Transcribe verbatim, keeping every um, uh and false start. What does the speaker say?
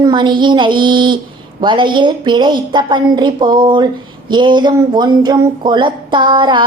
மணியினை வலையில் பிழைத்த பன்றி போல் ஏதும் ஒன்றும் கொளத்தாரா.